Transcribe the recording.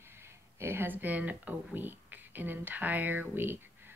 It has been a week, an entire week.